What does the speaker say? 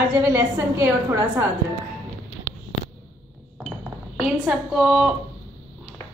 जब लहसुन के और थोड़ा सा अदरक, इन सबको।